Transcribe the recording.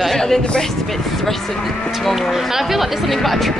And then the rest of it's the rest of the tomorrow. And I feel like there's something about a triple.